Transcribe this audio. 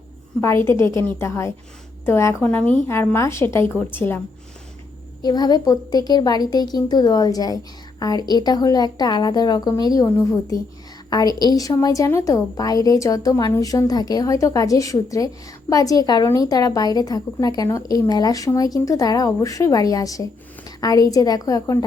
বাড়িতে ডেকে নিতে হয়। তো এখন আমি আর মা সেটাই করছিলাম। এভাবে প্রত্যেকের বাড়িতেই কিন্তু দল যায়, আর এটা হলো একটা আলাদা রকমেরই অনুভূতি। আর এই সময় জানো তো, বাইরে যত মানুষজন থাকে, হয়তো কাজের সূত্রে বা যে কারণেই তারা বাইরে থাকুক না কেন, এই মেলার সময় কিন্তু তারা অবশ্যই বাড়ি আসে। আর এই যে দেখো এখন।